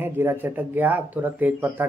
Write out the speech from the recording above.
जीरा चटक गया, अब थोड़ा तेज पत्ता।